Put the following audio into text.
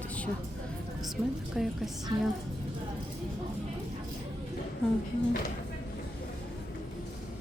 Ще косметика якась є. Ага.